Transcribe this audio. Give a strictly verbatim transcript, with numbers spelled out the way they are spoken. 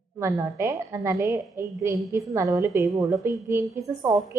വന്നോട്ടെ, എന്നാലേ ഈ ഗ്രീൻ പീസ് നല്ലപോലെ വേവുള്ളൂ. അപ്പോൾ ഈ green peas soak.